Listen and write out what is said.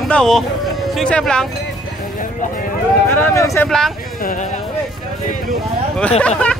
Daw oh. Sing semplang. Meron kami nagsemplang.